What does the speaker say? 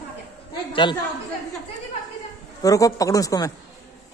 चल तो रुको, पकड़ू इसको मैं।